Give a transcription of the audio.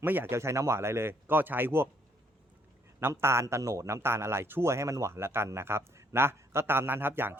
ไม่อยากจะใช้น้ำหวานอะไรเลย ก็ใช้พวก น้ำตาลโตนดน้ำตาลอะไรช่วยให้มันหวานละกันนะครับนะก็ตามนั้นครับอย่าง